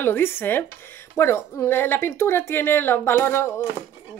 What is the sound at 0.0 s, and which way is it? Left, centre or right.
Speech, left.